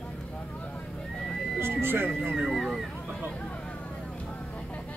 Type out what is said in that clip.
Let's do San Antonio Road.